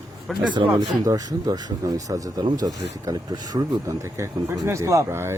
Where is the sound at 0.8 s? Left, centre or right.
Right.